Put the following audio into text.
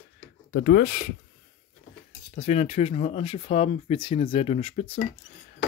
Dadurch, dass wir natürlich einen hohen Anschliff haben, wird es hier eine sehr dünne Spitze.